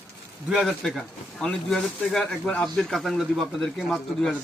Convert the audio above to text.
2000 টাকা, অনলি 2000 টাকার একবার আপডেট কাতানগুলো দিব আপনাদেরকে মাত্র 2000।